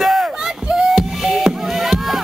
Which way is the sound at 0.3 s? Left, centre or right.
Centre.